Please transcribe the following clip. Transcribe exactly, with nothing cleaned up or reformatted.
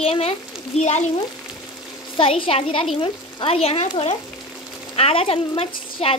ये मैं ज़ीरा ली हूँ, सॉरी शाहजीरा ली हूँ, और यहाँ थोड़ा आधा चम्मच।